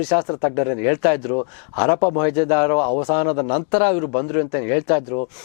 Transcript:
ಶಾಸ್ತ್ರ ತಜ್ಞರನ್ನು ಹೇಳ್ತಾ ಇದ್ರು, ಹರಪ್ಪ ಮೊಹೆಂಜೊದಾರೋ ಅವಸಾನದ ನಂತರ ಇವರು ಬಂದರು ಅಂತ ಹೇಳ್ತಾ ಇದ್ರು.